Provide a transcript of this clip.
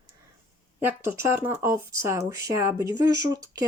Jak to czarna owca, musiała być wyrzutkiem.